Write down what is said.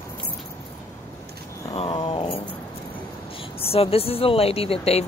Oh. So this is a lady that they've